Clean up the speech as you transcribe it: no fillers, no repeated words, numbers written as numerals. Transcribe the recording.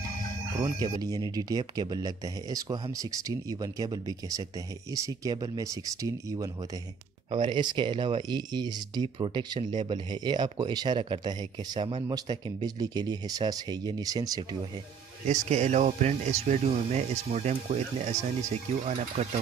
Crown cable यानी DTF cable लगता है। इसको हम 16E1 cable भी कह सकते हैं। इसी केबल में 16E1 होते हैं। और इसके अलावा EESD protection label है। ये आपको इशारा करता है कि सामान मुस्तकिम बिजली के लिए हसास है यानी सेंसिटिव है। इसके अलावा फ्रेंड, इस वीडियो में मैं इस मोडेम को इतने आसानी से क्यों ऑन अप करता।